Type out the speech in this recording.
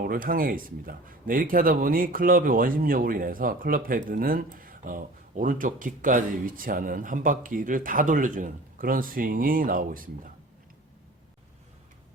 향해 있습니다. 네, 이렇게 하다 보니 클럽의 원심력으로 인해서 클럽 헤드는 오른쪽 귀까지 위치하는 한 바퀴를 다 돌려주는 그런 스윙이 나오고 있습니다.